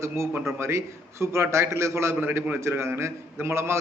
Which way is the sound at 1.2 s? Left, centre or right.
Right.